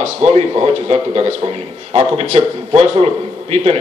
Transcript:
Nas voli pa hoće zato da ga spominjemo. Ako bi se postavilo pitanje.